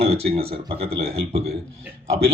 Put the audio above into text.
வச்சுங்க சார் பக்கத்தில் ஹெல்ப்புக்கு. அப்படி.